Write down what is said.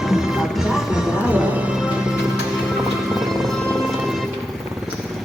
Pagkakagawa.